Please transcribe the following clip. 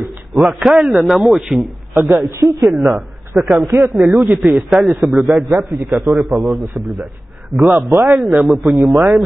Локально нам очень огорчительно, что конкретно люди перестали соблюдать заповеди, которые положено соблюдать. Глобально мы понимаем,